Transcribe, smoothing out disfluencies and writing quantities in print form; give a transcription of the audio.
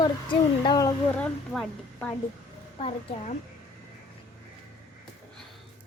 കുറച്ച് ഉണ്ടമുളക് പറിക്കണം.